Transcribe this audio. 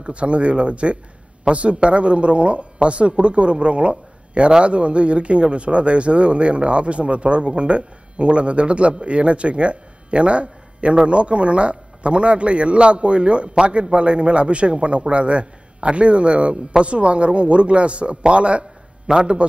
சன்னதியில் வச்சு பசு பெற விரும்புகிறவங்களும் பசு கொடுக்க விரும்புகிறவங்களும் யாராவது வந்து இருக்கீங்க அப்படின்னு சொன்னால் தயவுசெய்து வந்து என்னோடய ஆஃபீஸ் நம்பரை தொடர்பு கொண்டு உங்களை அந்த திட்டத்தில் இணைச்சிக்கங்க. ஏன்னா என்னோடய நோக்கம் என்னென்னா, தமிழ்நாட்டில் எல்லா கோயிலையும் பாக்கெட் பாலை இனிமேல் அபிஷேகம் பண்ணக்கூடாது. அட்லீஸ்ட் இந்த பசு வாங்குறவங்க ஒரு கிளாஸ் பாலை நாட்டு பசு.